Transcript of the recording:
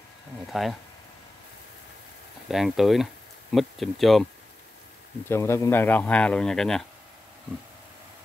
Thấy đang tưới nè, mít chôm chôm. Chôm chôm người ta cũng đang ra hoa rồi nha cả nhà.